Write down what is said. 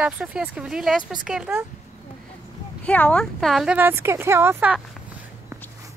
Op, Sofia, skal vi lige læse på skiltet? Herover. Der har aldrig været et skilt herover før.